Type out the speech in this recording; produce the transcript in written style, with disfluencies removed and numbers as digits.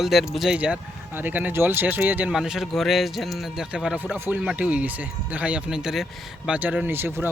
দের বুঝাই যার। আর এখানে জল শেষ হইয়া যেন মানুষের ঘরে যেন দেখতে পারা পুরা ফুল মাটি হয়ে গেছে। দেখাই আপনি তারে বাজারের নিচে পুরা।